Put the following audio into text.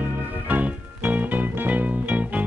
(no speech)